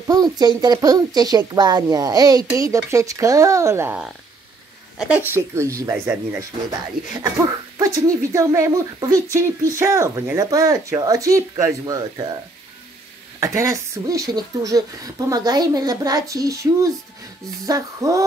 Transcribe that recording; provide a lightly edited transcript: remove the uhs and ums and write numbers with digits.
Interpunkcja się kłania. Ej, ty do przedszkola. A tak się kuźwa za mnie naśmiewali. A po co niewidomemu, powiedzcie mi pisownia, no po co, ocipko złota. A teraz słyszę, niektórzy pomagajmy dla braci i sióstr z zachodu.